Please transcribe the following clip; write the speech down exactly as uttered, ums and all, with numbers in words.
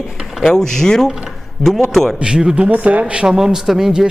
É o giro do motor. Giro do motor, certo. Chamamos também de